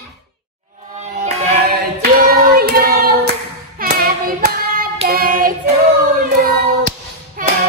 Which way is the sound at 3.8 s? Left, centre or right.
Right.